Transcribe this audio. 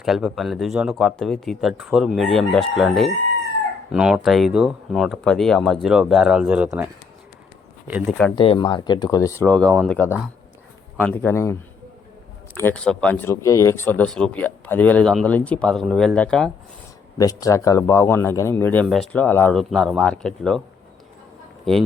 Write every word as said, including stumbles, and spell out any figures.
కలిపే పని లేదు. చూడండి, కొత్తవి three thirty four medium బెస్ట్లు అండి. నూట ఐదు, నూట పది ఆ మధ్యలో బేరాలు జరుగుతున్నాయి. ఎందుకంటే మార్కెట్ కొద్దిగా స్లోగా ఉంది కదా, అందుకని. ఏక్ సో పాంచ్ రూపాయ, ఏక్ సో దస్ రూపాయ, పదివేల ఐదు వందల నుంచి పదకొండు వేల దాకా బెస్ట్ రకాలు బాగున్నాయి. కానీ మీడియం బెస్ట్లో అలా అడుగుతున్నారు మార్కెట్లో. ఏం.